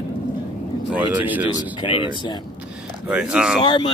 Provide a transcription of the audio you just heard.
Oh, I thought you said it was Canadian stamp. All right. This is our money.